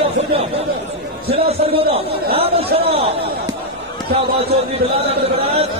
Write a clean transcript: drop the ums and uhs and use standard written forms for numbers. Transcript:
ضلع سرگودھا۔ اے ماشاءاللہ۔ شاباش چوہدری بلال احمد وڑائچ۔